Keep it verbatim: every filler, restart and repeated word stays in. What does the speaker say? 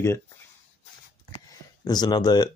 It. There's another.